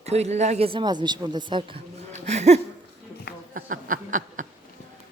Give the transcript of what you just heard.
Köylüler gezemezmiş burada Serkan.